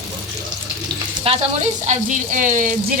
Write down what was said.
কাঁচামরিচ আর জিরে।